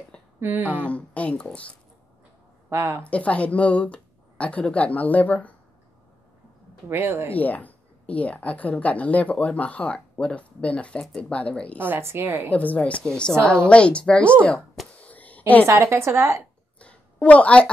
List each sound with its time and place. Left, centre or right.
0.4 s a woman's voice: right
0.7 s speech: left
2.7 s a woman's voice: right
3.0 s speech: left
6.9 s a woman's voice: right
7.3 s speech: left
11.8 s a woman's voice: right
12.5 s a woman's voice: left
15.0 s a sound: left
15.6 s a woman's voice: right
16.8 s a sound: left